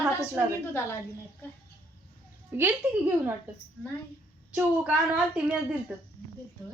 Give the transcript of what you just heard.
हातच लागत. दुधाला आली नाहीत का? गेलती की घेऊन वाटतं. नाही. चिऊ का आणू आलती, मी दिलत. दिलतं.